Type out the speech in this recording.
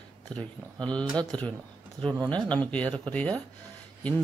திருவிக்கணும். நல்லா திருவிடணும். திருவினோடனே நமக்கு ஏறக்குறைய இந்த